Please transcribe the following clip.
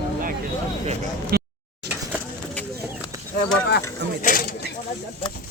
એ બાપા.